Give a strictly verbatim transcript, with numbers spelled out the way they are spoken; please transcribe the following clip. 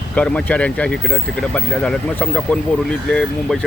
कर्मचाऱ्यांच्या इकडं तिकडं बदल्या झाल्यात. मग समजा कोण बोरिवलीतले मुंबई.